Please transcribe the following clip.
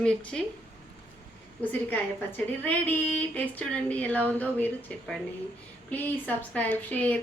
మిర్చి ఉసిరికాయ పచ్చడి రెడీ. టేస్ట్ చూడండి ఎలా ఉందో మీరు చెప్పండి. Please subscribe, share.